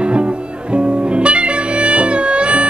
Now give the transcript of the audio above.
(no speech)